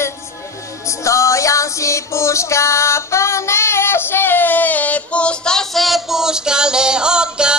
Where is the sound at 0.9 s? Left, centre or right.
Left.